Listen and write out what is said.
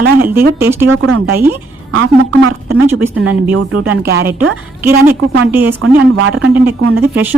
హెల్తీగా టేస్టీగా కూడా ఉంటాయి. హాఫ్ ముక్క మాత్రమే చూపిస్తున్నాను beetroot and carrot. కీరాని ఎక్కువ క్వాంటిటీ వేసుకోండి and water content ఎక్కువ ఉండదు, ఫ్రెష్.